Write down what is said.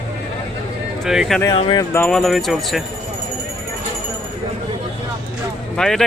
তো এখানে আমের দামাদামি চলছে। ভাই, এটা